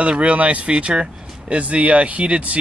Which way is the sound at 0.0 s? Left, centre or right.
Right.